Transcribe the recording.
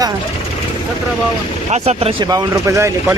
1752. हा 1752 रुपये जाईल.